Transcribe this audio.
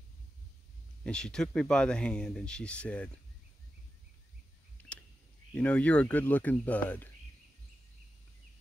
And she took me by the hand and she said, "You know, you're a good-looking bud."